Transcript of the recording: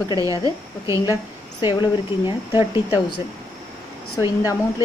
கிடையாது. ஓகேங்களா? ஸோ எவ்வளோ இருக்குங்க? 30,000. ஸோ இந்த அமௌண்ட்டில்.